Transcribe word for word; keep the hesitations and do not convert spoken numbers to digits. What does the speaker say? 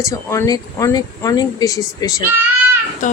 অনেক অনেক অনেক বেশি স্পেশাল।